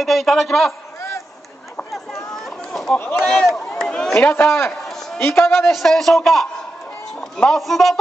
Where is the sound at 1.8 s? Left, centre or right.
Centre.